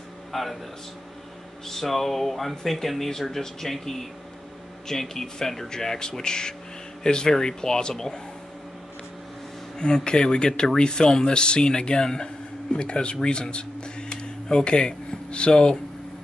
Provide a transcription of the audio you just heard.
Out of this. So I'm thinking these are just janky, janky fender jacks, which is very plausible. Okay, we get to refilm this scene again because reasons. Okay, so